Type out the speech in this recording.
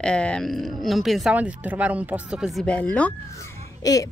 Non pensavo di trovare un posto così bello. E